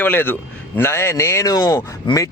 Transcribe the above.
ఇవ్వలేదు. నేను.